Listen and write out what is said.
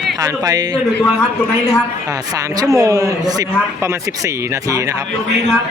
ผ่านไป เพื่อนหนึ่งตัวครับตรงนี้นะครับ 3 ชั่วโมง 10 ประมาณ 14 นาทีนะครับ กิโลเมตรครับ